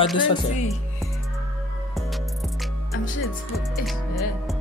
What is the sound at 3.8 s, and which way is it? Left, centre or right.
Music, centre.